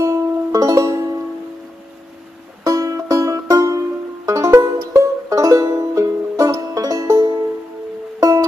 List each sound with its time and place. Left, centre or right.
0.0 s music: right
2.6 s music: right